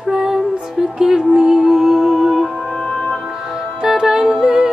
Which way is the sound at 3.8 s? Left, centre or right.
Centre.